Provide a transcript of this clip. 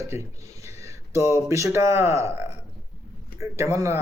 আর কি। তো বিষয়টা কেমন?